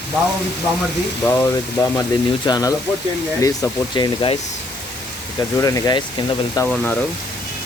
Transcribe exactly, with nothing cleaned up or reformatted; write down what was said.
బావ విత్ బామర్ది. బావ విత్ బామర్ది new channel. Support చేయండి. ప్లీజ్ సపోర్ట్ చేయండి గాయ్స్. ఇక్కడ చూడండి గాయ్స్, కింద వెళ్తా ఉన్నారు.